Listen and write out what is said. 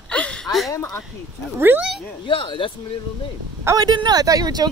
I am Aki too. Really? Yeah, that's my middle name. Oh, I didn't know. I thought you were joking.